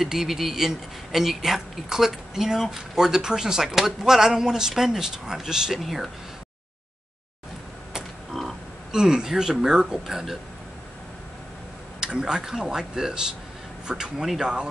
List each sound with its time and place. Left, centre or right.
0.0 s a man's voice: centre
5.8 s speech: centre
8.3 s a sound: centre
8.9 s a man's voice: centre
12.0 s a man's voice: centre